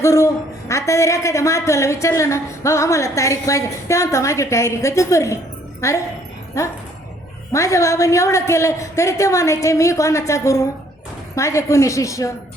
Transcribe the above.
गुरु. आता जर एखाद्या महात्म्याला विचारलं ना, भाऊ आम्हाला तारीख पाहिजे, ते म्हणतो माझी डायरी कधीच भरली. अरे हा, माझ्या बाबांनी एवढं केलं तरी ते म्हणायचे मी कोणाचा गुरु, माझे कोणी शिष्य.